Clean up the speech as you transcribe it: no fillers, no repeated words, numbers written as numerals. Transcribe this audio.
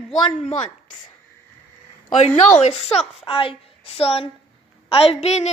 1 month. I know, it sucks, son. I've been